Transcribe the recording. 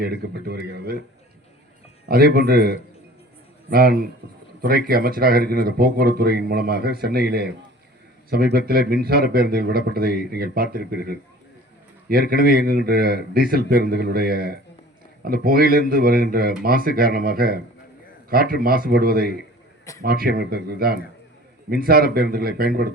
எடுக்கப்பட்டு வருகிறது. அதேபோன்று நான் துறைக்கு அமைச்சராக இருக்கின்ற போக்குவரத்து துறையின் மூலமாக சென்னையிலே சமீபத்தில் மின்சார பேருந்துகள் விடப்பட்டதை நீங்கள் பார்த்திருப்பீர்கள். ஏற்கனவே இயங்குகின்ற டீசல் பேருந்துகளுடைய அந்த புகையிலிருந்து வருகின்ற மாசு காரணமாக காற்று மாசுபடுவதை மாற்றியமைப்பதற்கு தான் மின்சார பேருந்துகளை பயன்படுத்த.